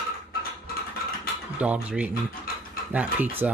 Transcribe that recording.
Dogs are eating that pizza.